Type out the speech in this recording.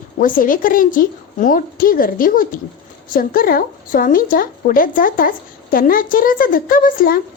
व सेवेकऱ्यांची मोठी गर्दी होती. शंकरराव स्वामींच्या पुढ्यात जाताच त्यांना आश्चर्याचा धक्का बसला.